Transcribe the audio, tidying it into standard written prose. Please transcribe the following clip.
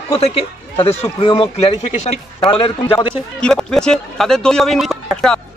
থেকে তাদের supremo clarification, তারা দলের কোন যা দিয়েছে, কীভাবে পেয়েছে, তাদের দলীয় একটা।